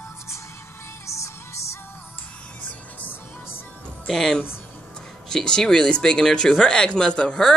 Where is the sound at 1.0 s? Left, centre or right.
Left.